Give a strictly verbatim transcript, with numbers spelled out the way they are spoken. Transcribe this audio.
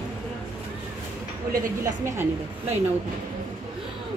उसले त गिलासमै खाने ल, ल हिँड उता।